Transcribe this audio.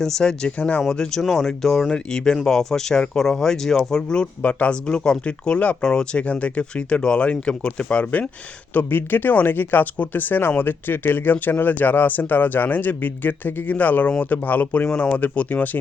Site, যেখানে আমাদের জন্য অনেক ধরনের ইভেন্ট বা অফার শেয়ার করা হয়। যে অফারগুলো বা টাস্কগুলো কমপ্লিট করলে আপনারা হচ্ছে এখান থেকে ফ্রিতে ডলার ইনকাম করতে পারবেন। তো বিটগেটে অনেকেই কাজ করতেছেন, আমাদের টেলিগ্রাম চ্যানেলে যারা আছেন তারা জানেন যে বিটগেট থেকে কিন্তু আল্লাহর রহমতে ভালো পরিমাণ আমাদের প্রতি মাসে।